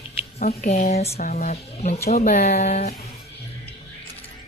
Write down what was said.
Oke, selamat mencoba.